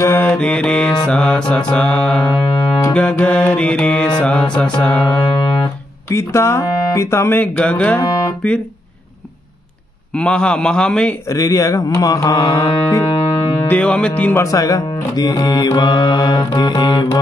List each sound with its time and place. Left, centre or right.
0.2 s mantra: centre
1.0 s music: centre
2.3 s music: left
2.9 s music: centre
5.0 s music: left
6.0 s speech: left
7.5 s music: centre
8.0 s speech: left
10.1 s music: centre
11.2 s music: left
13.7 s music: centre
14.5 s music: left